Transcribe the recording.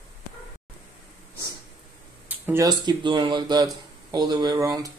Just keep doing like that all the way around.